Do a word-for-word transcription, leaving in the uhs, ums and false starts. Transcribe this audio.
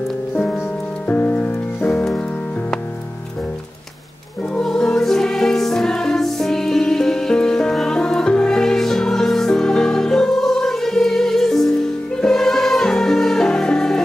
Oh, taste and see how gracious the Lord is.